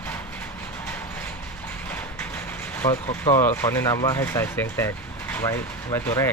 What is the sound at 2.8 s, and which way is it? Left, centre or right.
Speech, centre.